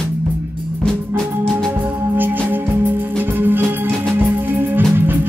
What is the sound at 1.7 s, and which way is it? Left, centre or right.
Music, right.